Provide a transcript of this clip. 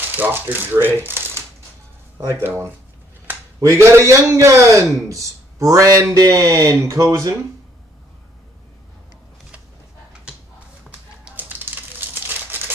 Dr. Dre. I like that one. We got a Young Guns, Brandon Kozun.